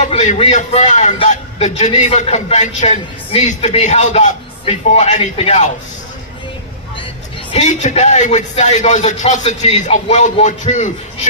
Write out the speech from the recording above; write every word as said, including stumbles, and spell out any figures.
Probably reaffirm that the Geneva Convention needs to be held up before anything else. He today would say those atrocities of World War Two should